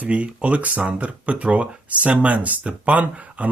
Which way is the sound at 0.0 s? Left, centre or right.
Right.